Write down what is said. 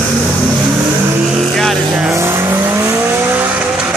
Got his ass.